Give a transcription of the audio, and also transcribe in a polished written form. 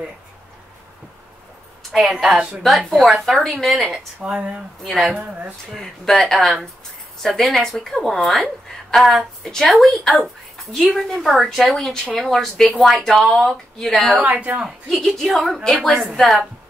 And but for a 30-minute. Well, I know. You know. That's true. But so then as we go on, Joey, oh, you remember Joey and Chandler's big white dog? You know? No, I don't. You don't remember? It was the.